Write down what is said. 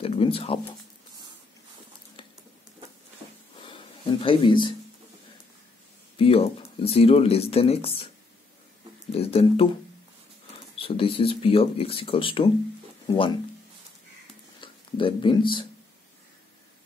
That means half. And 5 is P of 0 less than x less than 2. So this is P of x equals to 1. That means